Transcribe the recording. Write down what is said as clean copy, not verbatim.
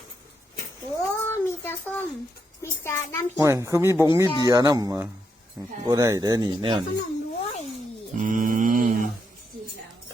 โอ้มีจะส้ม มีจะน้ำพริก โอ้ยคือมีบงมีเบียร์นำอะบ่ได้เด้นี่แนวนี้ ขนมด้วย อืม